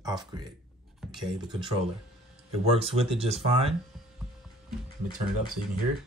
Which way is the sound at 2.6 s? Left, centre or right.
Right.